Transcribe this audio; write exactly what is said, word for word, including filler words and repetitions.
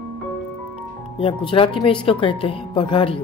या गुजराती में इसको कहते हैं वघारियो।